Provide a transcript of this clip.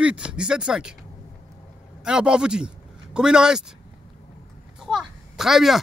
8, 17, 5. Allez, on part en footing. Combien il en reste? 3. Très bien.